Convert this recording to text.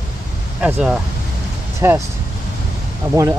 As a test, I